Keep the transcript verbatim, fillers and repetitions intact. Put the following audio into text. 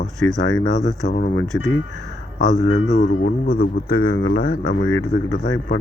ஸ்ரீ சாய்நாத ஸ்தவன மஞ்சரி. அதுலேருந்து ஒரு ஒன்பது புத்தகங்களை நம்ம எடுத்துக்கிட்டு தான் இப்போ.